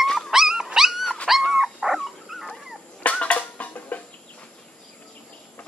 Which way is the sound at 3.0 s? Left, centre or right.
Left.